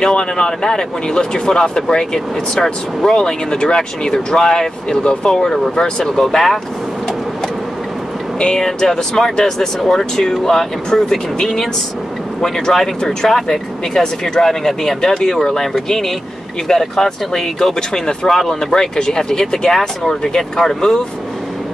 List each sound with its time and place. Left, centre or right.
0.0 s speech: left
6.2 s speech: centre
8.5 s speech: centre